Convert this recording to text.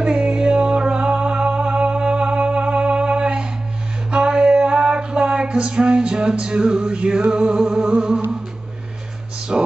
Be alright. I act like a stranger to you. So.